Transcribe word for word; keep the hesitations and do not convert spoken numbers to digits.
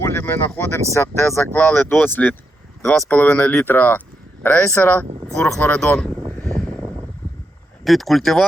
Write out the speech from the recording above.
Полі ми знаходимося, де заклали дослід два з половиною літра рейсера флурохлоридон під культивацію.